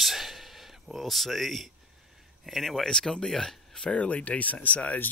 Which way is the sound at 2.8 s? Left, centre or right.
Centre.